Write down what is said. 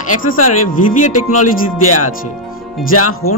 XSR এ VVA technology দেওয়া আছে, যা।